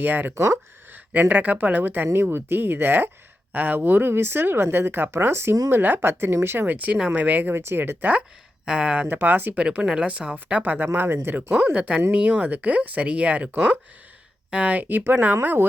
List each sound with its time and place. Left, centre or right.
0.0 s speech: right
0.3 s speech: right
0.9 s speech: right
6.7 s speech: right
7.5 s speech: right
8.6 s speech: centre
9.0 s speech: right
9.6 s speech: centre
10.6 s speech: right
11.7 s speech: centre
13.5 s speech: right